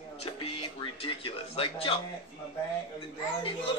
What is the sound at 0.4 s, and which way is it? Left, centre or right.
Speech, left.